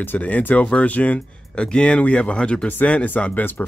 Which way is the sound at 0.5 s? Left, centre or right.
Left.